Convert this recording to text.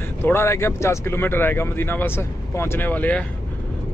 थोड़ा रह गया, 50 किलोमीटर आएगा मदीना, बस पहुंचने वाले हैं।